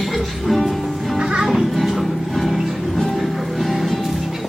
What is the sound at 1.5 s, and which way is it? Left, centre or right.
Music, centre.